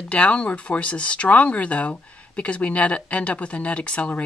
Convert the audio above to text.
Downward force is stronger, though, because we end up with a net acceleration.